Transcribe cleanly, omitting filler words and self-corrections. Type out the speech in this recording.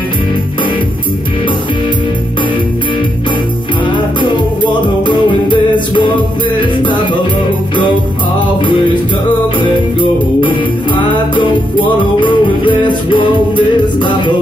I don't wanna ruin this one, this type of love don't always come and go. I don't wanna ruin this one, this type of